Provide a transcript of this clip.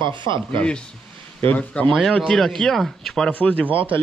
Abafado, cara. Isso. Amanhã eu tiro aqui, ó, te parafuso de volta ali.